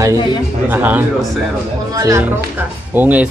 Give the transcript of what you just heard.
Ahí, ajá. Uno a la roca. Un